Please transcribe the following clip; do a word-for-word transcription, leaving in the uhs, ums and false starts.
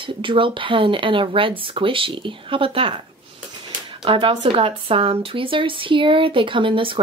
Drill pen and a red squishy. How about that? I've also got some tweezers here. They come in the square.